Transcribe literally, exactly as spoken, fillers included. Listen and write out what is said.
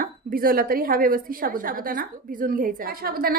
भिजवला तरी हा व्यवस्थित साबुदाणा भिजून घ्यायचा. हा साबुदाणा.